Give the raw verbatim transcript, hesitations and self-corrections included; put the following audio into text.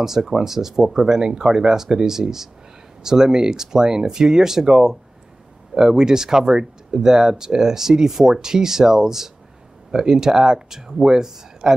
Consequences for preventing cardiovascular disease. So let me explain. A few years ago, uh, we discovered that uh, C D four T cells uh, interact with